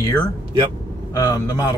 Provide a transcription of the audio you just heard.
Year. Yep. The Model